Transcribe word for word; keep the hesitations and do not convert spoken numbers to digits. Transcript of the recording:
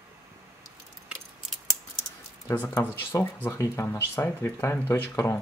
Для заказа часов заходите на наш сайт виптайм точка ру.